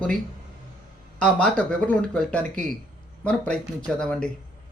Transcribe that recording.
ఆ మాట వివరంలోనికి వెళ్ళటానికి మనం ప్రయత్నించేద్దామండి.